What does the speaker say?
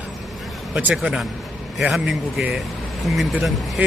어쨌거나 대한민국의 국민들은